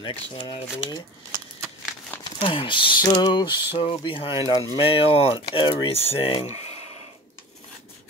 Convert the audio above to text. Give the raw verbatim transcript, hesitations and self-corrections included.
Next one out of the way. I am so, so behind on mail, on everything.